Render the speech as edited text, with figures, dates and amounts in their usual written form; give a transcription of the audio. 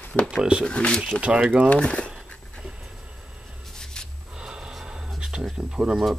Replace it. We used a Tygon. Just take and put them up